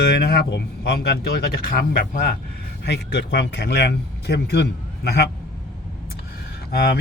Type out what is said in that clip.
เลยนะครับผมพร้อมกันโจ้ก็จะค้ำแบบว่าให้เกิดความแข็งแรงเข้มขึ้นนะครับ